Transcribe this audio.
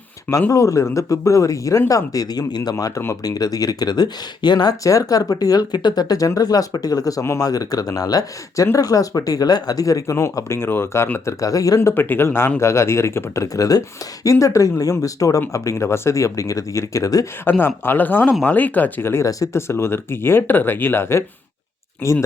மங்களூரிலிருந்து பிப்ரவரி 2ஆம் தேதியும் இந்த மாற்றம் அப்படிங்கிறது இருக்கிறது. ஏன்னா சேர்கார் பெட்டிகள் கிட்டத்தட்ட ஜென்ரல் கிளாஸ் பெட்டிகளுக்கு சமமாக இருக்கிறதுனால ஜென்ரல் கிளாஸ் பெட்டிகளை அதிகரிக்கணும் அப்படிங்கிற ஒரு காரணத்திற்காக 2 பெட்டிகள் 4ஆக அதிகரிக்கப்பட்டிருக்கிறது. இந்த ட்ரெயின்லையும் விஸ்டோடம் அப்படிங்கிற வசதி அப்படிங்கிறது இருக்கிறது. அந்த அழகான மலை காட்சிகளை ரசித்து செல்வதற்கு ஏற்ற ரயிலாக இந்த